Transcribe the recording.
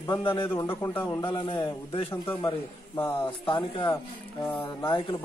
ఇబ్బంది అనేది ఉండకుండా ఉండాలనే ఉద్దేశంతో మరి మా స్థానిక నాయకులు.